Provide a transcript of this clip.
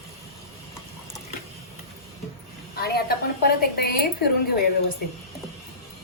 आणि आता आपण परत एकदा हे फिरून घेऊया व्यवस्थित.